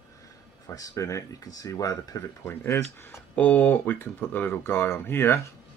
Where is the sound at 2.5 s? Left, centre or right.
Left.